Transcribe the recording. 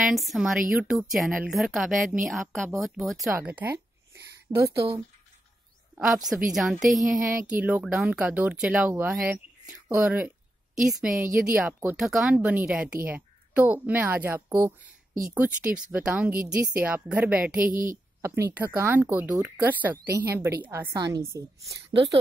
Friends, हमारे YouTube channel घर का वैद्य में आपका बहुत बहुत स्वागत है। दोस्तों, आप सभी जानते ही हैं कि लॉकडाउन का दौर चला हुआ है और इसमें यदि आपको थकान बनी रहती है तो मैं आज आपको कुछ टिप्स बताऊंगी जिससे आप घर बैठे ही अपनी थकान को दूर कर सकते हैं बड़ी आसानी से। दोस्तों।